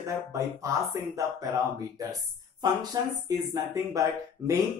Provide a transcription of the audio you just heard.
By passing the parameters. Functions is nothing but main.